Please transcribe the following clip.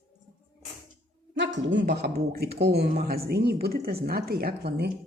На клумбах або у квітковому магазині будете знати, як вони.